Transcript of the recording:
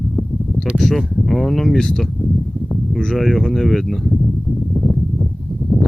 Так що воно місто. Вже його не видно.